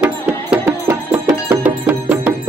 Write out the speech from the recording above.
(no speech)